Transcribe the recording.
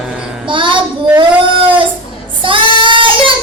Bagus. Saya.